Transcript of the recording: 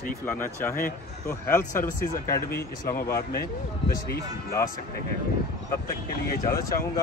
तशरीफ़ लाना चाहें तो health services academy Islamabad में तशरीफ़ ला सकते हैं। तब तक के लिए इजाज़त चाहूँगा।